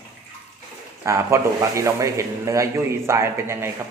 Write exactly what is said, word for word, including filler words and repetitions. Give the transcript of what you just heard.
อ่าเพราะดูบางทีเราไม่เห็นเนื้อยุ่ยทรายเป็นยังไงครับ